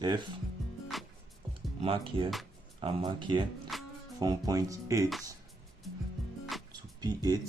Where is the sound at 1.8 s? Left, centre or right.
Right.